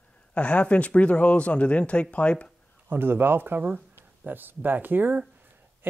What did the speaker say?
A half-inch breather hose onto the intake pipe, onto the valve cover. That's back here.